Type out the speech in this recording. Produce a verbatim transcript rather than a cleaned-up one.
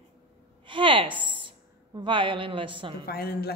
Has violin lesson. The violin.